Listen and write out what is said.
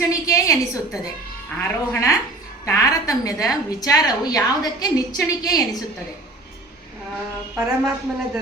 ನಿಚ್ಚಣಿಕೆ ಎನಿಸುತ್ತದೆ? ಆರೋಹಣ ತಾರತಮ್ಯದ ವಿಚಾರವು ಯಾವುದಕ್ಕೆ ನಿಚ್ಚಣಿಕೆ ಎನಿಸುತ್ತದೆ? ಪರಮಾತ್ಮನ.